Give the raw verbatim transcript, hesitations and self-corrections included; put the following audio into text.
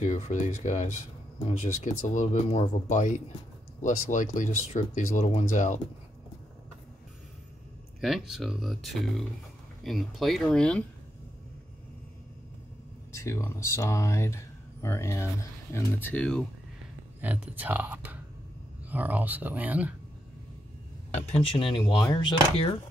Two for these guys. And it just gets a little bit more of a bite, less likely to strip these little ones out. Okay, so the two in the plate are in, two on the side are in, and the two at the top are also in. Not pinching any wires up here.